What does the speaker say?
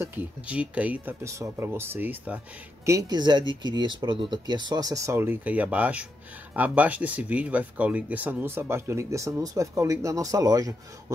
Aqui. Dica aí, tá, pessoal, para vocês, tá? Quem quiser adquirir esse produto aqui é só acessar o link aí abaixo. Abaixo desse vídeo vai ficar o link desse anúncio, abaixo do link desse anúncio vai ficar o link da nossa loja.